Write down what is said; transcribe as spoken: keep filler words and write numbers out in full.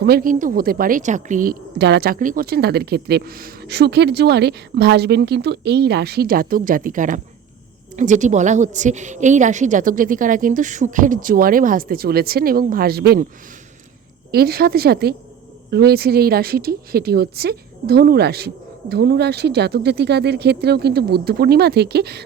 কিন্তু হতে পারে চাকরি, যারা চাকরি করছেন তাদের ক্ষেত্রে। সুখের জোয়ারে ভাসবেন কিন্তু এই রাশি জাতক জাতিকারা। যেটি বলা হচ্ছে, এই রাশি জাতক জাতিকারা কিন্তু সুখের জোয়ারে ভাসতে চলেছেন এবং ভাসবেন। এর সাথে সাথে রয়েছে যেই রাশিটি, সেটি হচ্ছে ধনু রাশি। ধনু রাশির জাতক জাতিকাদের ক্ষেত্রেও কিন্তু বুদ্ধ পূর্ণিমা থেকে।